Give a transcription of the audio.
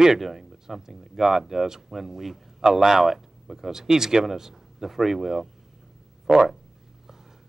We are doing, but something that God does when we allow it, because He's given us the free will for it.